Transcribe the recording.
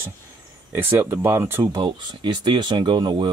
Except the bottom two bolts. It still shouldn't go nowhere.